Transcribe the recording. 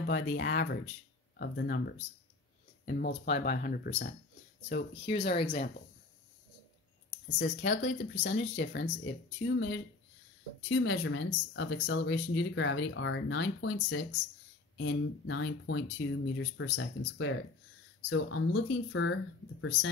By the average of the numbers and multiply by 100%. So here's our example. It says calculate the percentage difference if two measurements of acceleration due to gravity are 9.6 and 9.2 meters per second squared. So I'm looking for the percent.